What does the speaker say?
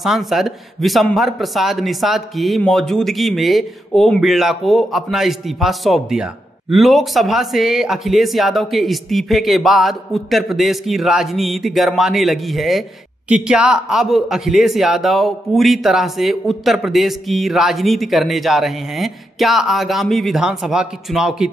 सांसद विशंभर प्रसाद निषाद की मौजूदगी में ओम बिरला को अपना इस्तीफा सौंप दिया। लोकसभा से अखिलेश यादव के इस्तीफे के बाद उत्तर प्रदेश की राजनीति गरमाने लगी है कि क्या अब अखिलेश यादव पूरी तरह से उत्तर प्रदेश की राजनीति करने जा रहे हैं? क्या आगामी विधानसभा की चुनाव की